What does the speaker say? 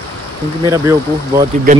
क्योंकि मेरा बेवकूफ़ बहुत ही।